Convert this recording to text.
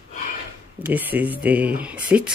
This is the seat.